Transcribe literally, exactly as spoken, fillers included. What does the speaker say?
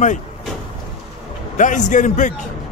Mate, that is getting big.